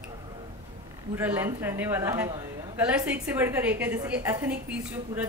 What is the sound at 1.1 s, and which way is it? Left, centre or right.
A woman's voice, centre.